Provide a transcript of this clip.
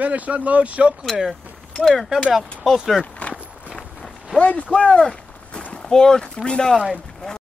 Finish, unload, show clear. Clear, hand down, holster. Range is clear. 439.